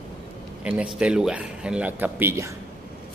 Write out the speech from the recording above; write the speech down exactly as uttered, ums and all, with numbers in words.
En este lugar, en la capilla.